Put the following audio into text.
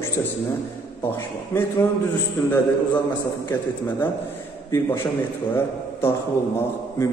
Küçəsinə baxış var. Metronun düz üstündədir. Uzaq məsafə qət etmədən birbaşa metroya daxil olmaq mümkündür.